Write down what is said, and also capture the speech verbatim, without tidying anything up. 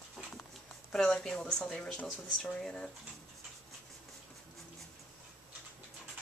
But I like being able to sell the originals with a story in it.